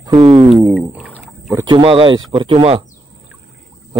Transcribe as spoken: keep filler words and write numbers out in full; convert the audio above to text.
Huh, percuma guys, percuma.